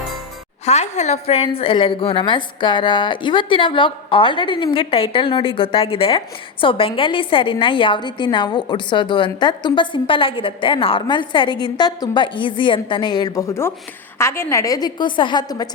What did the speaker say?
Hi, hello friends, ಎಲ್ಲರಿಗೂ ನಮಸ್ಕಾರ. ಇವತ್ತಿನ ವ್ಲಾಗ್ ಆಲ್ರೆಡಿ ನಿಮಗೆ ಟೈಟಲ್ ನೋಡಿ ಗೊತ್ತಾಗಿದೆ. ಸೊ ಬೆಂಗಾಲಿ ಸ್ಯಾರಿನ ಯಾವ ರೀತಿ ನಾವು ಉಡ್ಸೋದು ಅಂತ. ತುಂಬ ಸಿಂಪಲ್ ಆಗಿರುತ್ತೆ, ನಾರ್ಮಲ್ ಸ್ಯಾರಿಗಿಂತ ತುಂಬ ಈಸಿ ಅಂತಲೇ ಹೇಳ್ಬಹುದು. ಹಾಗೆ ನಡೆಯೋದಕ್ಕೂ ಸಹ ತುಂಬ.